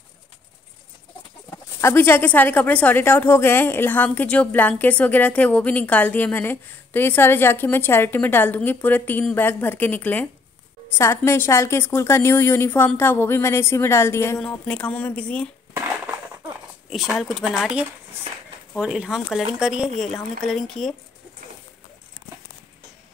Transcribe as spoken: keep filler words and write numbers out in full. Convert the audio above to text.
अभी जाके सारे कपड़े सॉर्टेड आउट हो गए हैं। इल्हाम के जो ब्लैंकेट्स वगैरह थे वो भी निकाल दिए मैंने, तो ये सारे जाके मैं चैरिटी में डाल दूंगी। पूरे तीन बैग भर के निकले। साथ में इशाल के स्कूल का न्यू यूनिफॉर्म था, वो भी मैंने इसी में डाल दिया। दोनों अपने कामों में बिजी हैं। इशाल कुछ बना रही है और इल्हाम कलरिंग कर रही है। ये इल्हाम ने कलरिंग की है।